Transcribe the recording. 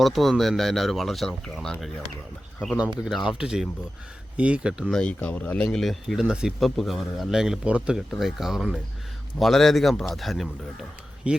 പുറത്തു നിന്ന് തന്നെ അതിന്റെ ഒരു വളർച്ച നമുക്ക് കാണാൻ കഴിയാവുന്നതാണ്. അപ്പോൾ നമുക്ക് ഗ്രാഫ്റ്റ് ചെയ്യുമ്പോൾ ഈ കെട്ടുന്ന ഈ കവർ, അല്ലെങ്കിൽ ഇടുന്ന sip up cover, അല്ലെങ്കിൽ പുറത്ത് കെട്ടുന്ന ഈ കവറിന് വളരെയധികം പ്രാധാന്യമുണ്ട് കേട്ടോ. ഈ